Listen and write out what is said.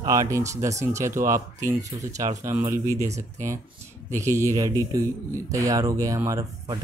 8 inch 10 inch है तो आप 300 से 400 ml भी दे सकते हैं। देखिए ये रेडी टू तैयार हो गया हमारा।